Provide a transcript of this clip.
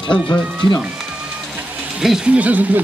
Halve finale. Race 426.